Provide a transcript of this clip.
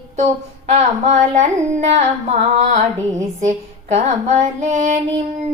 ಅಮಲನ್ನ ಮಾಡಿಸಿ ಕಮಲೆ ನಿನ್ನ.